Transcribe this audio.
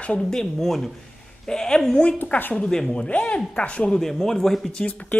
Cachorro do demônio. É muito cachorro do demônio. É cachorro do demônio, vou repetir isso porque